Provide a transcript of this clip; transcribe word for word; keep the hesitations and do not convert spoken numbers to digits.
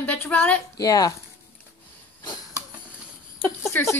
Bitch about it? Yeah. Seriously.